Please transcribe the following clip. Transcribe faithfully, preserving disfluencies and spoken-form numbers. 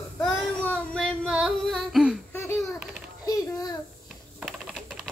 I want my mama. I want my mama.